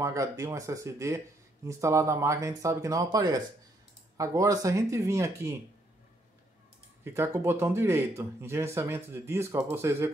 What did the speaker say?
HD, um SSD instalado na máquina, a gente sabe que não aparece. Agora, se a gente vir aqui, clicar com o botão direito em gerenciamento de disco, ó, pra vocês verem.